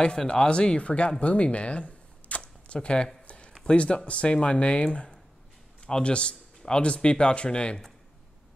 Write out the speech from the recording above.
And Ozzy, you forgot Boomy, man. It's okay. Please don't say my name. I'll just beep out your name.